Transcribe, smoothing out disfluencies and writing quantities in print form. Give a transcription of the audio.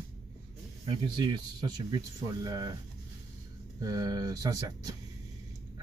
You can see it's such a beautiful sunset.